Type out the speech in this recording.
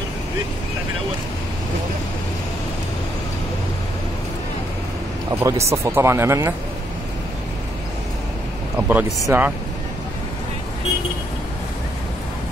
أبراج الصفوة طبعا أمامنا، أبراج الساعة.